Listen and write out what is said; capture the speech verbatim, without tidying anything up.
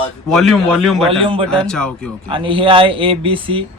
Volume volume. Volume button. अच्छा, okay okay. आणि हे आहे A B C.